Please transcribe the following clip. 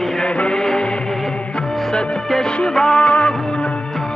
रहे. सत्य शिवाहून.